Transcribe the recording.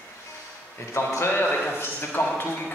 Est entré avec un fils de Quantum.